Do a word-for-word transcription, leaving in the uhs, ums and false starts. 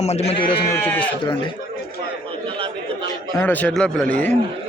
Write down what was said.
మంచి మంచి వీడియోస్ అన్ని కూడా చూపిస్తాను చూడండి. ఇక్కడ షెడ్లో పిల్లలు ఇవి.